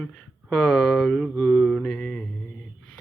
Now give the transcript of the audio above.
ফাল্গুনে।